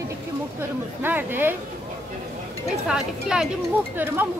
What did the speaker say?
Dedik ki muhtarımız nerede? Tesadüf geldim muhtarıma.